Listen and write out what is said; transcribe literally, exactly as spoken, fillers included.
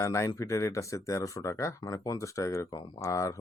Nine ফিটের rate আছে তেরোশো টাকা, মানে পঞ্চাশ টাকা করে কম। আর।